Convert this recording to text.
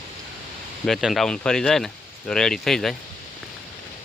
બે ત્રણ રાઉન્ડ ફરી જાય ને તો રેડી થઈ જાય.